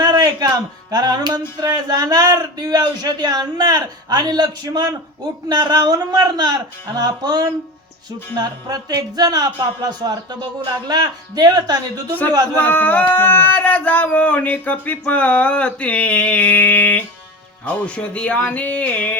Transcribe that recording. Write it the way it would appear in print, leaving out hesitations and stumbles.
आहे काम, कारण हनुमंतराय जाणार, दिव्य औषधी आणणार आणि लक्ष्मण उठणार, रावण मरणार आणि आपण सुटणार. प्रत्येक जण आपापला स्वार्थ बघू लागला. देवताने दुदुंबी वाजवायला सुरुवात केली. सत्वर जावो कपिपती औषधी आणि.